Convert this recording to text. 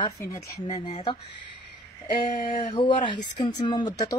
عارفين هذا الحمام هذا. هو راه سكن تما مده.